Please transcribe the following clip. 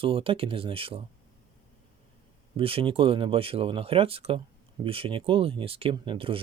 Свого так і не знайшла. Більше ніколи не бачила вона Хряцика, більше ніколи ні з ким не дружила.